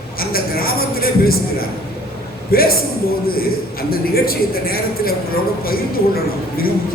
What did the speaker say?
அந்த கிராமத்திலே பேசுகிறார். பேசும்போது அந்த நிகழ்ச்சி இந்த நேரத்தில் உங்களோட பகிர்ந்து கொள்ளணும், மிக.